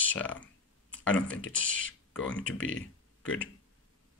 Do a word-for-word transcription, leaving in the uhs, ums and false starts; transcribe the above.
Uh, I don't think it's going to be good.